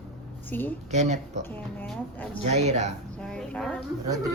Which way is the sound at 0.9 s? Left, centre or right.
Right.